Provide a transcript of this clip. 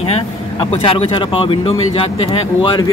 हैं। आपको चारों के चारों पावर विंडो मिल जाते हैं, ORV।